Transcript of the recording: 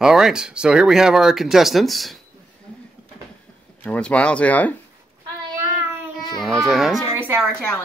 All right, so here we have our contestants. Everyone smile and say hi. Hi. Smile and say hi. Cherry Sour Challenge.